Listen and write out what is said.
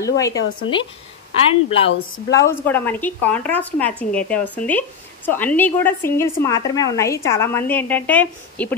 పళ్ళు అయితే వస్తుంది. అండ్ బ్లౌజ్ కూడా మనకి కాంట్రాస్ట్ మ్యాచింగ్ అయితే వస్తుంది. సో అన్నీ కూడా సింగిల్స్ మాత్రమే ఉన్నాయి. చాలామంది ఏంటంటే ఇప్పుడు